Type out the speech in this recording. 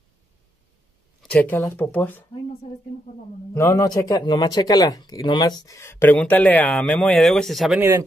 Checa las popós. Ay, no sabes qué, mejor vámonos. No, no, checa, nomás chécala. Nomás pregúntale a Memo y a Diego si saben identificar.